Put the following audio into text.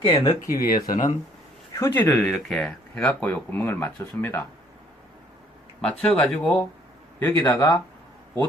넣기 위해서는 휴지를 이렇게 해갖고 요 구멍을 맞췄습니다. 맞춰 가지고 여기다가.